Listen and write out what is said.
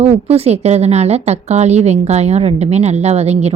உப்பு சேர்க்கறதுனால தக்காளி வெங்காயம் ரெண்டுமே நல்லா வதங்கிரும்.